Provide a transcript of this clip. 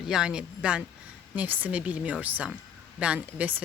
Yani ben nefsimi bilmiyorsam, ben